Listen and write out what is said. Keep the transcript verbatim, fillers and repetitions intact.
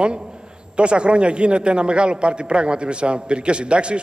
Τόσα χρόνια γίνεται ένα μεγάλο πάρτι πράγματι με τις αναπηρικές συντάξεις.